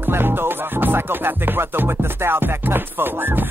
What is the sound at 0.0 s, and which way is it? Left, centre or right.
Music, right.